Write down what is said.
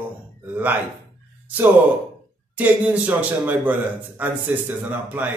life. So take the instruction, my brothers and sisters, and apply.